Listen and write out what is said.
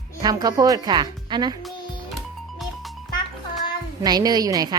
ทำข้าวโพดค่ะอันนะ มีป๊อปคอร์น ไหนเนยอยู่ไหนคะ